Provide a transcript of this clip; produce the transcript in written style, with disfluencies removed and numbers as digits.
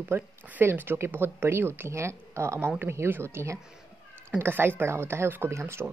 ऊपर फिल्म्स जो कि बहुत बड़ी होती हैं, अमाउंट में ह्यूज होती हैं, उनका साइज़ बड़ा होता है, उसको भी हम स्टोर।